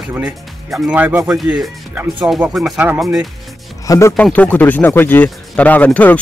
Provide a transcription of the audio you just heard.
ꯈꯤꯕꯅꯤ। ꯌꯥꯝ ꯅꯨꯡꯉꯥꯏꯕ ꯑꯩꯈꯣꯏꯒꯤ ꯌꯥꯝ ꯆꯥꯎꯕ ꯑꯩꯈꯣꯏ ꯃꯁꯥꯟꯅ ꯑꯃꯅꯤ। ꯍꯟꯗꯛ ꯄꯥꯡꯊꯣꯛꯀꯗꯧꯔꯤꯁꯤꯅ ꯑꯩꯈꯣꯏꯒꯤ 12।